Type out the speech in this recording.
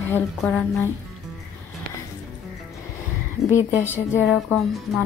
Help করার নাই। বিদেশে যেরকম।